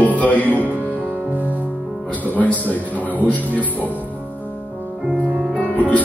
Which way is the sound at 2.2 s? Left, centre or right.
Left.